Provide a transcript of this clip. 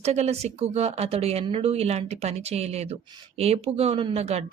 నిష్టగల సిక్కుగా అతడు ఎన్నడూ ఇలాంటి పని చేయలేదు. ఏపుగానున్న గడ్డం.